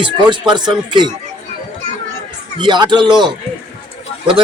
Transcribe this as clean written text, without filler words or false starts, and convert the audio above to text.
Sports పర్సన్కి ఈ ఆటల్లో.